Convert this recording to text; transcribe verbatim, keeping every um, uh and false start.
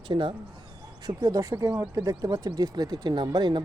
না। সুপ্রিয় দর্শক, এই মুহূর্তে দেখতে পাচ্ছেন ডিসপ্লেতে একটি নাম্বার, এই।